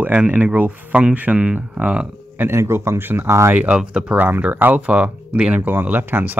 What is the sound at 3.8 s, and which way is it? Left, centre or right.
Speech, centre.